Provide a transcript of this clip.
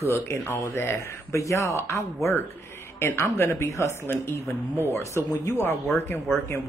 Cook and all of that. But y'all, I work and I'm going to be hustling even more. So when you are working, working,